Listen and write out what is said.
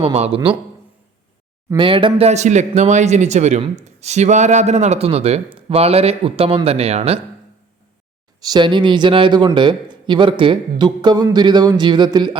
ഉത്തമമാകുന്നു. മേടം രാശി ലഗ്നമായി ജനിച്ചവരും ശിവാരാധന നടത്തുന്നത് വളരെ ഉത്തമം തന്നെയാണ്. ശനി നീചനായതുകൊണ്ട് ഇവർക്ക് ദുഃഖവും ദുരിതവും ജീവിതത്തിൽ